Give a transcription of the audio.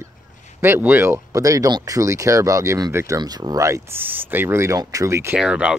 They will, but they don't truly care about giving victims rights. They really don't truly care about